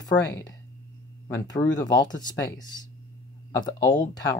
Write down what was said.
Afraid, when through the vaulted space of the old tower.